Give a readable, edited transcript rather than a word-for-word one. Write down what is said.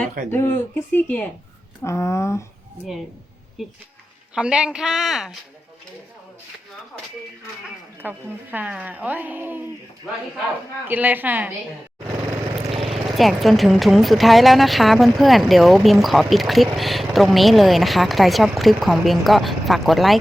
ดูก็สิแก อ๋อ เนี่ย หอมแดงค่ะ ขอบคุณค่ะ โอ้ย กินเลยค่ะ แจกจนถึงถุงสุดท้ายแล้วนะคะเพื่อนๆ เดี๋ยวบีมขอปิดคลิปตรงนี้เลยนะคะ ใครชอบคลิปของบีมก็ฝากกดไลค์